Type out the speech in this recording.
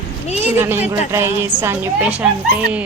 చిన్న నేను కూడా ట్రై చేస్తా అని చెప్పేసి అంటే.